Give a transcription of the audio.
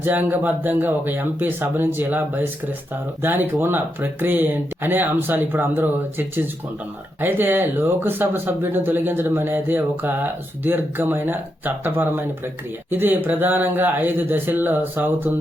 రాజ్యాంగబద్ధంగా ఒక ఎంపీ సభ నుంచి ఎలా బహిష్కరిస్తారు, దానికి ఉన్న ప్రక్రియ ఏంటి అనే అంశాలు ఇప్పుడు అందరూ చర్చించుకుంటున్నారు. అయితే లోక్సభ సభ్యుడిని తొలగించడం అనేది ఒక సుదీర్ఘమైన చట్టపరమైన ప్రక్రియ. ఇది ప్రధానంగా 5 దశల్లో సాగుతుంది.